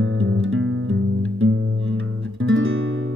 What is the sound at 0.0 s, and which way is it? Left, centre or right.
Music, right.